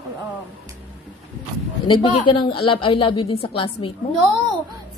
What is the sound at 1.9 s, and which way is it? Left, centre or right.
A woman's voice, left.